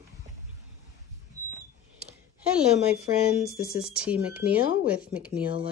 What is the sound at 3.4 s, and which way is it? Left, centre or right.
Speech, left.